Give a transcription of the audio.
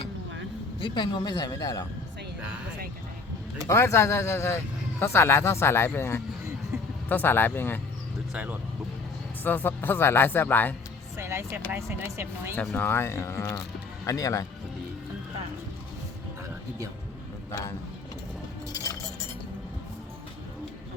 นัว นี่แป้งนัวไม่ใส่ไม่ได้เหรอ ใส่ ได้ ใส่ก็ได้ เอ้ยใส่ใส่ใส่ใส่ถ้าใส่หลายถ้าใส่หลายเป็นยังไงถ้าใส่หลายเป็นยังไง ดึกใส่รถบุ๊บ ถ้าใส่หลายแซ่บหลาย ใส่หลายแซ่บหลายใส่น้อยแซ่บน้อย แซ่บน้อยอ๋ออันนี้อะไร พอดี น้ำตาล ตาลนิดเดียว น้ำตาล